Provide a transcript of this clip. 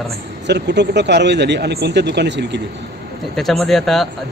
नाही. सर, कुठं कुठं कारवाई झाली आणि कोणत्या दुकाने सील केली? त्याच्यामध्ये आता.